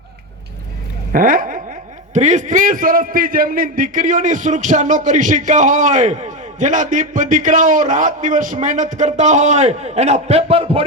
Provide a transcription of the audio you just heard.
હે, 30-30 વર્ષથી જેમની દીકરીઓની સુરક્ષા ન કરી શક્યા હોય, જેના દીકરાઓ રાત દિવસ મહેનત કરતા હોય, એના પેપર ફોડી.